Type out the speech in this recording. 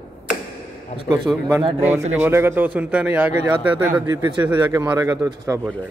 उसको बोलेगा तो वो सुनता नहीं, आगे जाता है तो इधर पीछे से जाके मारेगा तो स्टॉप हो जाएगा।